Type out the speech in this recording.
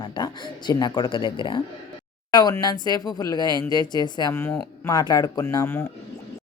చిన్న కొడుకు దగ్గర. ఉన్నంతసేపు ఫుల్గా ఎంజాయ్ చేసాము, మాట్లాడుకున్నాము.